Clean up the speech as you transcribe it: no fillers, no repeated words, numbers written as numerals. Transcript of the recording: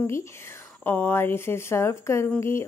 और इसे सर्व करूँगी।